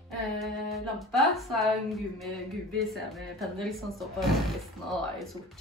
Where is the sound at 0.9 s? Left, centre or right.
Centre.